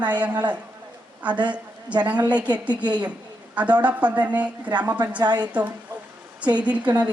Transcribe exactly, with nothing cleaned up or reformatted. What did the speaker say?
നയങ്ങൾ അത് ജനങ്ങളിലേക്ക് എത്തിക്കുകയും അതോടൊപ്പം തന്നെ ഗ്രാമപഞ്ചായത്തും ചെയ്തിരിക്കുന്ന.